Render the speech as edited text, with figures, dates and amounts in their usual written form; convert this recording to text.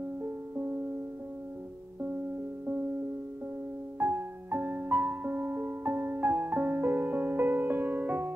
(no speech)